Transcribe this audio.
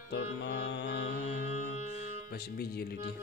તો બાકી બીજી લીટી.